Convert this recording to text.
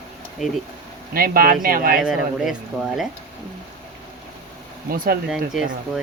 ఇది नहीं, बाद में. అలోవెరా కూడా వేసుకోవాలి. ముసలి. దంచేసుకొని.